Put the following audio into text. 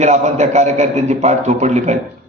आपण त्या कार्यकर्त्यांची पाठ थोपटली पाहिजे.